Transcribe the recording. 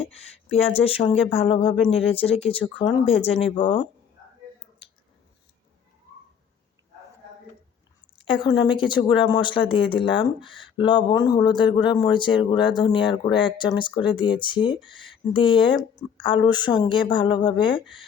পেঁয়াজের সঙ্গে ভালোভাবে নেড়েচেড়ে কিছুক্ষণ ভেজে নিব। এখন আমি কিছু গুঁড়া মশলা দিয়ে দিলাম। লবণ, হলুদের গুঁড়া, মরিচের গুঁড়া, ধনিয়ার গুঁড়া 1 চামচ করে দিয়েছি। দিয়ে আলুর সঙ্গে ভালোভাবে